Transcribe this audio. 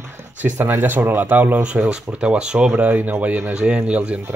Si estan allà sobre la taula o si els porteu a sobre i aneu veient a gent i els hi.